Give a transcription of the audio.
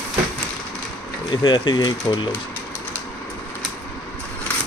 इसे ऐसे यहीं खोल लो।